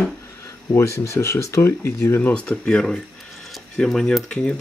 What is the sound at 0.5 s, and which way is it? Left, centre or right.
Speech, left.